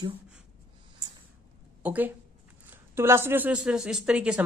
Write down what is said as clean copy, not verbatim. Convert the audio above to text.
Okay, तो velocity इस तरीके से।